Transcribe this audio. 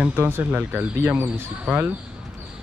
Entonces la alcaldía municipal.